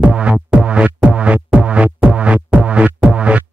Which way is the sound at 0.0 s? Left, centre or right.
Right.